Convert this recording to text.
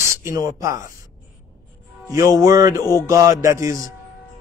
In our path. Your word, O God, that is